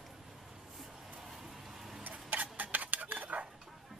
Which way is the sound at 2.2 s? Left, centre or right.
Right.